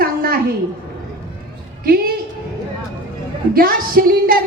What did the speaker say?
सांगणं आहे की गॅस सिलेंडर.